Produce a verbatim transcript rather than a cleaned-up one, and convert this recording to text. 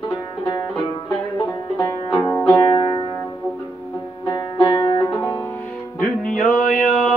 Dünyaya.